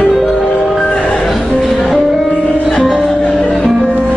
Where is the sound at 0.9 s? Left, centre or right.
Left.